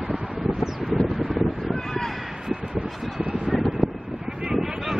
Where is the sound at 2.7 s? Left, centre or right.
Right.